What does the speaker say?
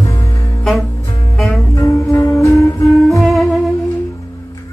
(no speech)